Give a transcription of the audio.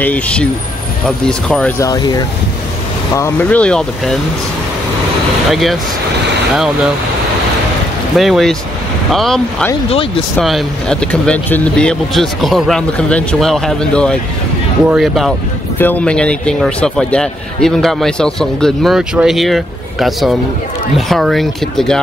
Shoot of these cars out here. It really all depends, I guess. I don't know. But anyways, I enjoyed this time at the convention to be able to just go around the convention without having to like worry about filming anything or stuff like that. Even got myself some good merch right here. Got some Marin Kitagawa.